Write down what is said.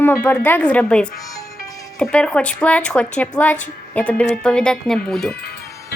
Бардак зробив. Тепер хоч плач, хоч не плач, я тобі відповідати не буду.